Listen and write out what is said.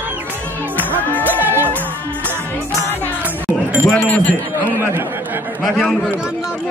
बुवा नमस्ते, आउनु माथि, माथि आउनु पर्यो।